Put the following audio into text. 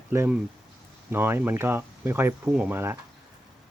เริ่ม น้อยมันก็ไม่ค่อยพุ่งออกมาละ